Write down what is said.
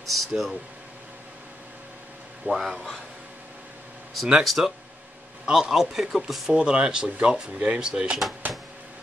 Still, wow. So next up, I'll pick up the four that I actually got from GameStation.